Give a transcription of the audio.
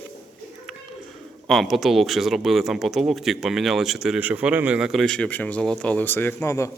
А, потолок ще зробили, там потолок тік, поміняли 4 шиферини на криші, в общем, залатали все як треба.